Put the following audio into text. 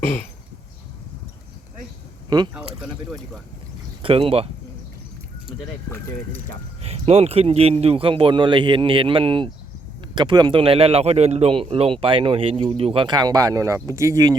เฮ้ย เอาไอ้ตัวนั้นไปด้วยดีกว่า เคิงบ่ มันจะได้เผื่อเจอจะได้จับ โน่นขึ้นยืนอยู่ข้างบนโน่นเลยเห็นมันกระเพื่อมตรงไหนแล้วเราค่อยเดินลงไปโน่นเห็นอยู่ข้างๆบ้านโน่นนะเมื่อกี้ยืน